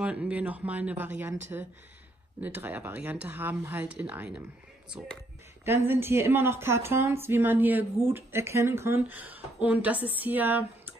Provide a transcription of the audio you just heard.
Wollten wir nochmal eine Variante, eine Dreier-Variante haben, halt in einem. So. Dann sind hier immer noch Kartons, wie man hier gut erkennen kann. Und das ist hier.